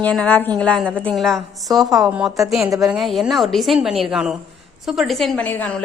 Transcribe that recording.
நல்லா இருக்கீங்களா? இந்த பார்த்தீங்களா சோஃபாவை மொத்தத்தையும் இந்த பாருங்க என்ன ஒரு டிசைன் பண்ணியிருக்கானோ, சூப்பர் டிசைன் பண்ணியிருக்கானோ.